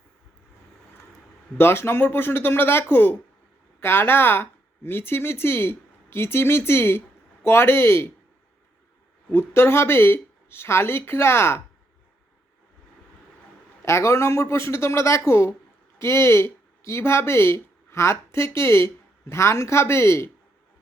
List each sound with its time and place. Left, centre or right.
1.5 s a woman's voice: left
9.3 s speech: left
13.8 s speech: left